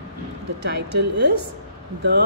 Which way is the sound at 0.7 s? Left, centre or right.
Right.